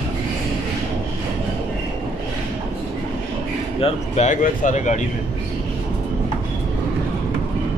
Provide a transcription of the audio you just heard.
यार बैग वैग सारे गाड़ी में।